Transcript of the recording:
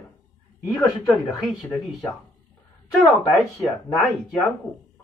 一个是这里的黑棋的立象，这让白棋难以兼顾。